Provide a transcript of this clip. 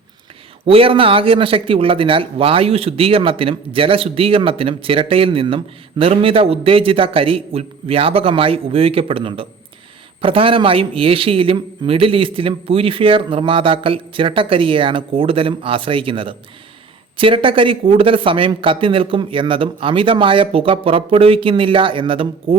ഉയർന്ന ആഗിരണ ശക്തി ഉള്ളതിനാൽ വായു ശുദ്ധീകരണത്തിനും ജലശുദ്ധീകരണത്തിനും ചിരട്ടയിൽ നിന്നും നിർമ്മിത ഉത്തേജിത കരി വ്യാപകമായി ഉപയോഗിക്കപ്പെടുന്നുണ്ട്. പ്രധാനമായും ഏഷ്യയിലും മിഡിൽ ഈസ്റ്റിലും പ്യൂരിഫയർ നിർമ്മാതാക്കൾ ചിരട്ടക്കരിയെയാണ് കൂടുതലും ആശ്രയിക്കുന്നത്. ചിരട്ടക്കരി കൂടുതൽ സമയം കത്തി നിൽക്കും എന്നതും അമിതമായ പുക പുറപ്പെടുവിക്കുന്നില്ല എന്നതും.